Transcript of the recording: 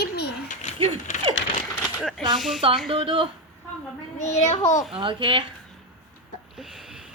มี 3 คูณ 2ดูดู นี่ได้หก โอเค